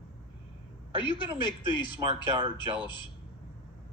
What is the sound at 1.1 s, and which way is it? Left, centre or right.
Speech, centre.